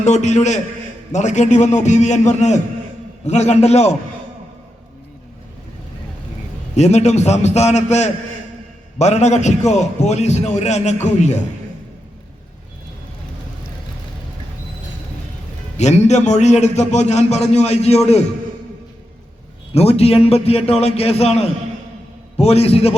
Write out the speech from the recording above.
കൊണ്ടോട്ടിയിലൂടെ നടക്കേണ്ടി വന്നു PV അൻവറിന്. നിങ്ങൾ കണ്ടല്ലോ. എന്നിട്ടും സംസ്ഥാനത്തെ ഭരണകക്ഷിക്കോ പോലീസിനോ ഒരു അനക്കവുമില്ല. എന്റെ മൊഴിയെടുത്തപ്പോ ഞാൻ പറഞ്ഞു ഐജിയോട്, 188ഓളം കേസാണ് പോലീസ് ഇത്.